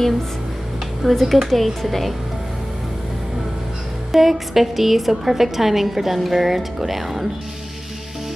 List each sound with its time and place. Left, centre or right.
1.0 s a woman's voice: centre
4.1 s a woman's voice: centre